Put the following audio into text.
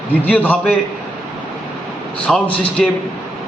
দ্বিতীয় ধাপে sound system.